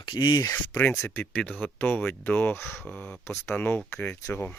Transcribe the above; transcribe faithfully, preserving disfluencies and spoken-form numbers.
І, в принципі, підготовить до е, постановки цього.